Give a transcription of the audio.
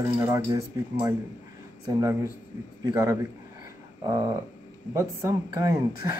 In Iraq, they speak my same language, speak Arabic. But some kind.